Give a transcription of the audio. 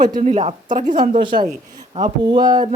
പറ്റുന്നില്ല, അത്രയ്ക്ക് സന്തോഷമായി. ആ പൂവ്.